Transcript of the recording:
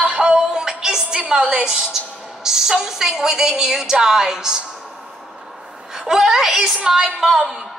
Home is demolished, something within you dies. Where is my mum?